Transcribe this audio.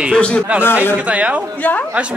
Nou, dan geef ik het aan jou. Ja? Alsjeblieft.